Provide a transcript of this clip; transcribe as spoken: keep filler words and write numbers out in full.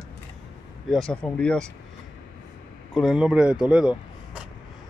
Y las alfombrillas con el nombre de Toledo.